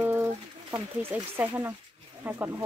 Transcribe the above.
កម្មវិធីស្អីពិសេសហ្នឹងហើយគាត់មក។